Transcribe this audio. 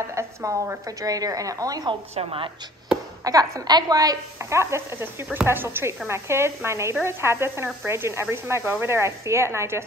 A small refrigerator and it only holds so much. I got some egg whites. I got this as a super special treat for my kids. My neighbor has had this in her fridge, and every time I go over there, I see it and I just